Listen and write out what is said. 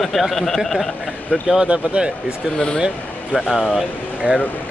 तो क्या होता है पता है, इसके अंदर में एयर।